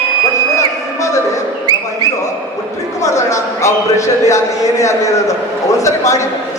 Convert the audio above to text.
But Shivanna, ಸಿನಿಮಾದಲ್ಲಿ ನಮ್ಮ hero ಒಂದು ಟ್ರಿಕ್ ಮಾಡ್ತಾರೆ ಅಣ್ಣ. ಆ ಬ್ರಷ್ ಅಲ್ಲಿ ಆಗ್ಲಿ, ಏನೇ ಆಗ್ಲಿ ಇರೋದು ಒಂದ್ಸರಿ ಮಾಡಿ.